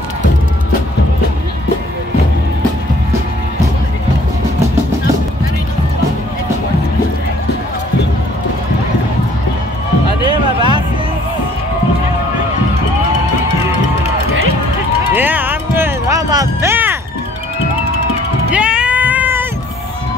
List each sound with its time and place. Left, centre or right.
10.2 s music: centre
15.1 s music: centre
18.5 s sheep: centre